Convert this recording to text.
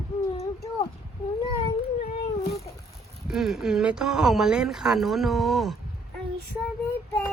ไม่ต้องออกมาเล่นค่ะ No no. อันช่วยไม่เป็น